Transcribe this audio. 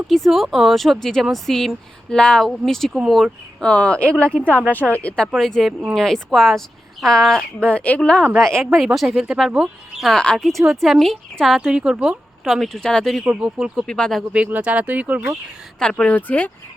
কিছু সবজি যেমন সিম, লাউ, মিষ্টি কুমড়, এগুলা কিন্তু আমরা তারপরে যে স্কোয়াশ, এগুলো আমরা একবারই বসাই ফেলতে পারবো। আর কিছু হচ্ছে আমি চারা তৈরি করব, টমেটো চারা তৈরি করব, ফুলকপি, বাঁধাকপি এগুলো চারা তৈরি করব। তারপরে হচ্ছে